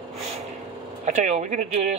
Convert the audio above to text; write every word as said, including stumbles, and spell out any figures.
I tell you what, we're gonna do this.